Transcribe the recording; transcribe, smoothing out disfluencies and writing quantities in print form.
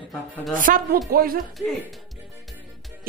Sabe uma coisa? Sim.